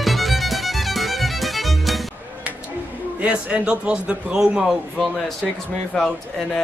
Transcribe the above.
Yes, en dat was de promo van Circus Meervoud. En